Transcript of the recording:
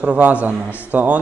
Wprowadza nas. To On.